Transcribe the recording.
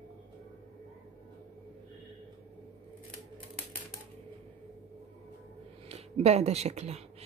بقى ده شكلها.